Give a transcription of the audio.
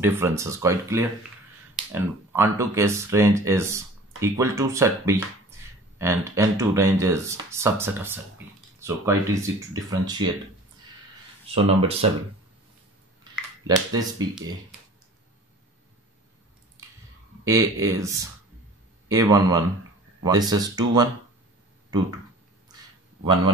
Difference is quite clear. And onto case range is equal to set B and N2 range is subset of set B. So quite easy to differentiate. So number 7, let this be A. A is A11, 1, this is 2 1, 2 2, 1 1.